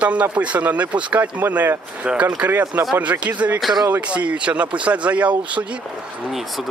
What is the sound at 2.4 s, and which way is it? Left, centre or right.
Speech, right.